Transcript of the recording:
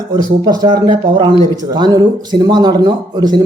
ഒരു സൂപ്പർ സ്റ്റാറിന്റെ പവറാണ് ലഭിച്ചത്. താനൊരു സിനിമാ നടനോ ഒരു സിനിമ.